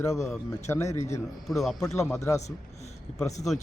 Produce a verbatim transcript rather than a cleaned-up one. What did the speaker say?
Hyderabad Chennai region, ఇప్పుడు అప్పట్లో మద్రాసు, ప్రస్తుతం.